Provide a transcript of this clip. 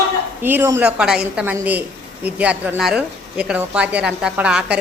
ఈ రూమ్లో కూడా ఇంతమంది విద్యార్థులు ఉన్నారు. ఇక్కడ ఉపాధ్యాయులు అంతా కూడా ఆఖరి.